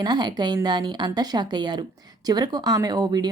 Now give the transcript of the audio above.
Hack అయిందా అని అంతా షాక్ అయ్యారు. చివరకు ఆమె ఓ వీడియో.